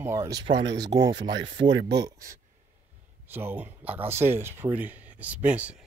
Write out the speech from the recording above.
Walmart, this product is going for like 40 bucks. So, like I said, it's pretty expensive.